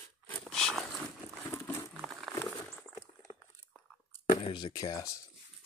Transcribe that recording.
There's the cast.